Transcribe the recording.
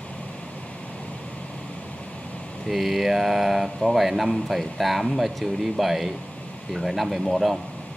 Thì có phải 5,8 mà trừ đi 7 thì phải 5,1 không?